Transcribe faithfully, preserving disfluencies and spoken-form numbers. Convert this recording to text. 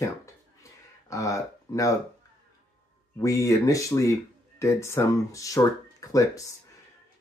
Count. Uh, now, we initially did some short clips.